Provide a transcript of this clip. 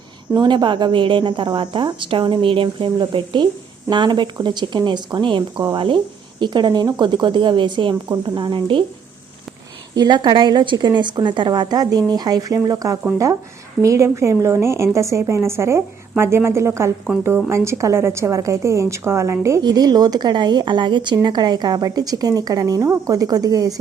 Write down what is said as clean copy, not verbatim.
నూనె బాగా వేడైన తర్వాత స్టవ్ని మీడియం ఫ్లేమ్లో పెట్టి నానబెట్టుకున్న చికెన్ వేసుకొని వేంపుకోవాలి. ఇక్కడ నేను కొద్ది కొద్దిగా వేసి వేంపుకుంటున్నానండి. ఇలా కడాయిలో చికెన్ వేసుకున్న తర్వాత దీన్ని హై ఫ్లేమ్లో కాకుండా మీడియం ఫ్లేమ్లోనే ఎంతసేపు అయినా సరే మధ్య మధ్యలో కలుపుకుంటూ మంచి కలర్ వచ్చే వరకు అయితే వేయించుకోవాలండి. ఇది లోతు కడాయి అలాగే చిన్న కడాయి కాబట్టి చికెన్ ఇక్కడ నేను కొద్ది కొద్దిగా వేసి